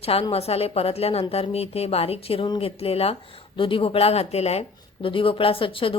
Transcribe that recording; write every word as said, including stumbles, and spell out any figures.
छान मसाले परतल्यानंतर मी इथे बारीक चिरून घेतलेला दुधी भोपळा घातलेला आहे. दुधी भोपळा स्वच्छ.